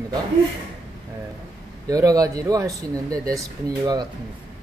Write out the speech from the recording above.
여러 가지로 할 수 있는데 레시피는 이와 같습니다.